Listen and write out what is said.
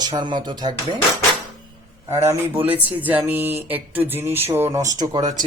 মতো থাকবে। আর আমি বলেছি যে আমি একটু জিনিসও নষ্ট করার।